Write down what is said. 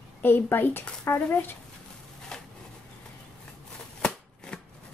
A bite out of it.